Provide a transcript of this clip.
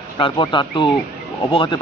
তারপর তার তো অবঘাতে।